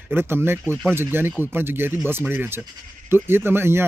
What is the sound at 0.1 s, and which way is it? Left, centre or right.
Speech, right.